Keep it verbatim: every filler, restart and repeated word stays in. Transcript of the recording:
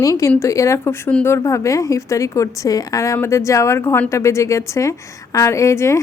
কিন্তু এরা খুব সুন্দরভাবে ইফতারি করছে। আর আমাদের যাওয়ার ঘন্টা বেজে গেছে। আর এই যে।